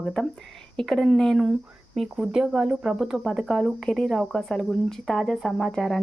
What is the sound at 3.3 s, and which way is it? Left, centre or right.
Speech, centre.